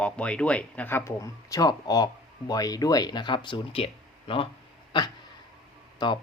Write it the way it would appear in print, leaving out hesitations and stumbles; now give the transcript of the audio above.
อกบ่อยด้วยนะครับผมชอบออกบ่อยด้วยนะครับ07เนาะอ่ะ ต่อ